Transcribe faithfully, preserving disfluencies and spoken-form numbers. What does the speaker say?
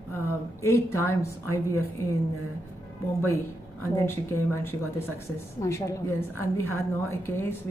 Uh, eight times I V F in uh, Mumbai, and then she came and she got a success. MashaAllah. Yes, and we had now a case.